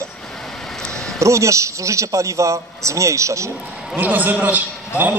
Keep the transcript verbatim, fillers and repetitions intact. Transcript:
Również zużycie paliwa zmniejsza się. Można zebrać dwa.